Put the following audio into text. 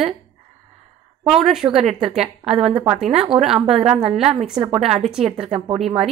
Powder sugar எடுத்திருக்கேன். அது வந்து பார்த்திங்கன்னா ஒரு 50 கிராம் நல்லா மிக்சியில் போட்டு அடித்து எடுத்திருக்கேன் பொடி மாதிரி.